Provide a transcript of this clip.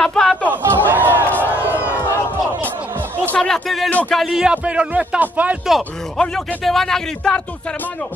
Zapato. Vos hablaste de localía, pero no está asfalto. Obvio que te van a gritar tus hermanos.